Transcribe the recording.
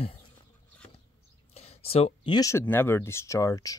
So you should never discharge.